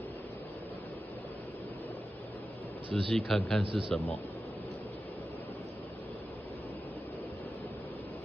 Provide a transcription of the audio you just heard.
仔细看看是什么。